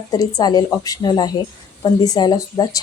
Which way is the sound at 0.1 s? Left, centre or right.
Centre.